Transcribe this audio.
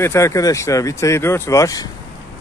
Evet arkadaşlar, bir T4 var.